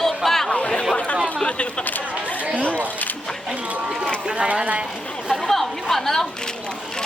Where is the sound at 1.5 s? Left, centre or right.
Left.